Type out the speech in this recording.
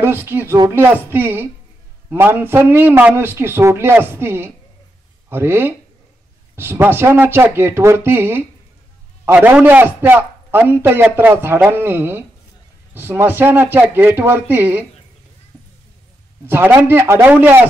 माणुसकी जोडली असती, माणसांनी माणुसकी सोडली असती. अरे, स्मशानाच्या गेटवरती अडवल्या असत्या अंतयात्रा झाडांनी, स्मशानाच्या गेटवरती झाडांनी अडवल्या.